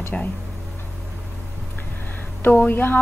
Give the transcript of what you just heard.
जाए। तो यहाँ।